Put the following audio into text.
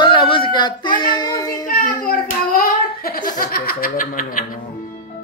La música. Con la música, por favor. Porque solo, hermano, no.